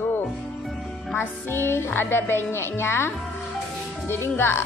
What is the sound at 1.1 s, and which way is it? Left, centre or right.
A woman's voice, left.